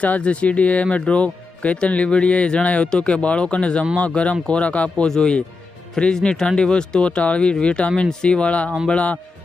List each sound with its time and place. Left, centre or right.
0.0 s speech: left
2.9 s speech: left
5.0 s speech: centre